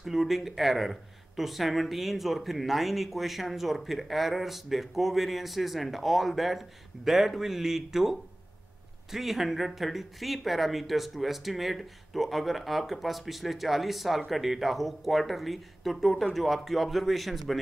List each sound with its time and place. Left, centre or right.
0.0 s speech: centre